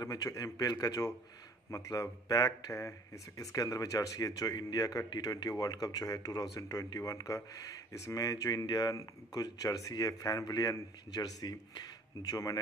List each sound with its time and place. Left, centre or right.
0.0 s speech: left